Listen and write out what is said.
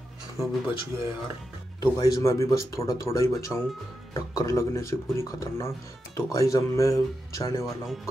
अभी बच गया यार। तो गाइस मैं अभी बस थोड़ा थोड़ा ही बचा हूँ, टक्कर लगने से पूरी खतरनाक। तो गाइस अब मैं जाने वाला हूँ।